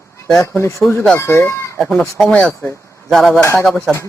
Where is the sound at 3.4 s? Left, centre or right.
Left.